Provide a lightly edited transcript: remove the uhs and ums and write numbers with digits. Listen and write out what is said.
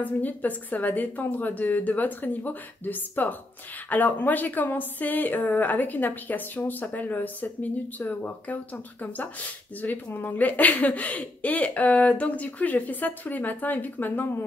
Minutes parce que ça va dépendre de votre niveau de sport. Alors moi j'ai commencé avec une application, ça s'appelle 7 minutes workout, un truc comme ça. Désolée pour mon anglais. Et donc du coup je fais ça tous les matins et vu que maintenant mon